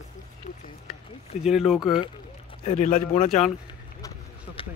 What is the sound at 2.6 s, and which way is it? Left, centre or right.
Speech, left.